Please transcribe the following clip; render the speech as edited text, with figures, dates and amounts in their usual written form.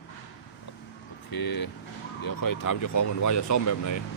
โอเค เดี๋ยวค่อยถามเจ้าของกันว่าจะซ่อมแบบไหน